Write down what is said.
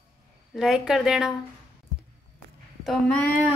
Like कर देना। तो मैं।